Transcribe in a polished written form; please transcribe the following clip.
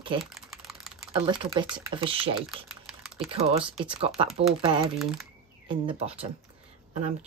It a little bit of a shake because it's got that ball bearing in the bottom, and I'm